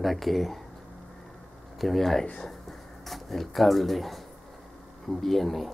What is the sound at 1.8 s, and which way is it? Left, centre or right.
Speech, centre.